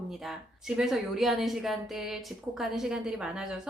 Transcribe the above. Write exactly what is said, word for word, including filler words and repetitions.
봅니다. 집에서 요리하는 시간들, 집콕하는 시간들이 많아져서.